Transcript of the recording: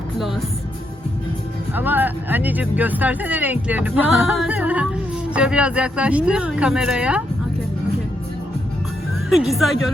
Gloss. Ama anneciğim, göstersene renklerini falan. Ya tamam. Şöyle biraz yaklaştır Bilmiyorum. Kameraya. Okay. Güzel.